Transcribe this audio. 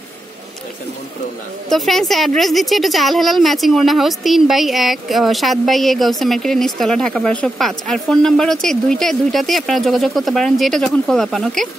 তো friends, address দিচ্ছি, এটা হচ্ছে আল হেলাল ম্যাচিং ওড়না হাউস, 3/1, 7/A, Gausia মার্কেটের নিচতলা, ঢাকা 1205। আর ফোন নাম্বার হচ্ছে দুইটাতেই আপনারা যোগাযোগ করতে পারেন, যেটা যখন খোলা পান। ওকে।